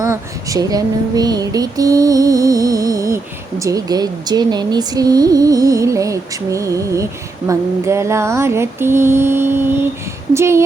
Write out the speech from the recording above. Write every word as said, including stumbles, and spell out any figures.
శరణు వేడితి జగజ్జనని శ్రీలక్ష్మి మంగళారతి. జయ.